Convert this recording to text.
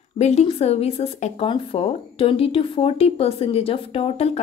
Building services account for 20 to 40% of total.